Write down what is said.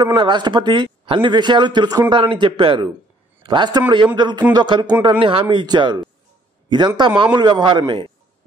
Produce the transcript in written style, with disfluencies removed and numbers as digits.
విన్న రాష్ట్రపతి అన్ని విషయాలు తెలుసుకుంటానని చెప్పారు. రాష్ట్రంలో ఏం జరుగుతుందో కనుక్కుంటానని హామీ ఇచ్చారు. ఇదంతా మామూలు వ్యవహారమే.